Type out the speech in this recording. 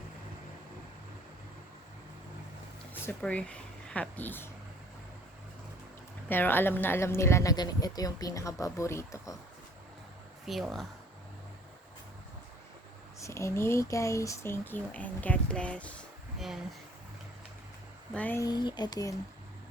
Super happy. Pero alam na alam nila na ganito, ito yung pinaka-paborito ko. Fila. So anyway guys, thank you and God bless. And bye. Ito yun.